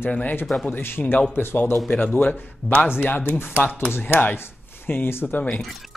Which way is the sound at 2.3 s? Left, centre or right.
Left.